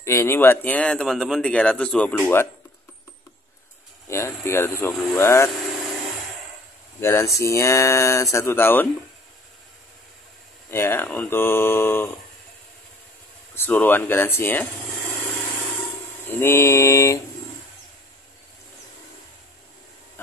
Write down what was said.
Oke, ini wattnya teman-teman 320 watt. Ya, 320 watt. Garansinya 1 tahun. Ya, untuk keseluruhan garansinya. Ini.